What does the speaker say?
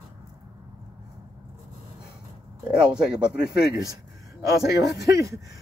And I was taking about three fingers. I was taking about three.